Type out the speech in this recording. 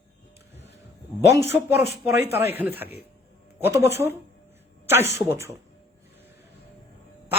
বংশ পরস্পরাই তারা এখানে থাকে। কত বছর? 400 বছর।